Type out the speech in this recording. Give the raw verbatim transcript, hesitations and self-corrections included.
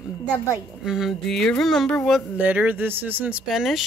W. Mm-hmm. Do you remember what letter this is in Spanish?